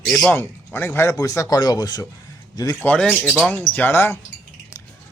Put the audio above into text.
এবং অনেক ভাইরা পরিষ্কার করে অবশ্য, যদি করেন, এবং যারা